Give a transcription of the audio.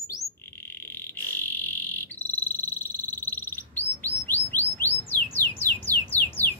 (no speech)